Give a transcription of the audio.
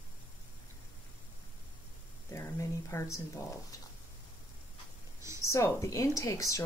There are many parts involved. So the intake stroke.